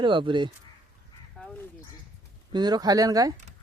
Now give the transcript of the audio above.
अरे बापरे. खाऊन गेली. पिंजरो खाल्यान काय?